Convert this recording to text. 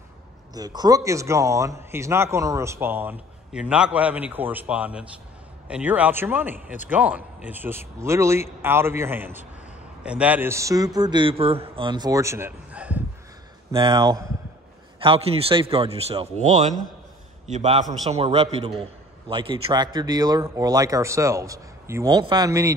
The crook is gone. He's not going to respond. You're not going to have any correspondence, and you're out your money. It's gone. It's just literally out of your hands. And that is super duper unfortunate. Now, how can you safeguard yourself? One, you buy from somewhere reputable, like a tractor dealer or like ourselves. You won't find many